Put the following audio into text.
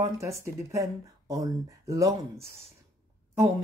Want us to depend on loans. Oh.